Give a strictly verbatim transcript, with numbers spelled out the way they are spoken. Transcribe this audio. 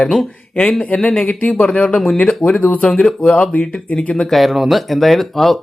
എന്നെ നെഗറ്റീവ് പറഞ്ഞവരുടെ മുന്നിൽ ഒരു ദിവസമെങ്കിലും ആ വീട്ടിൽ എനിക്കൊന്ന് കയറണമെന്ന്. എന്തായാലും ആ.